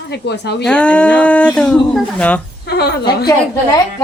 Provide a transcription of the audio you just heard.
ให้กลัวสาวเวียดอันนี้เนาะ เออโธ่เนาะ เจ็บตัวเล็ก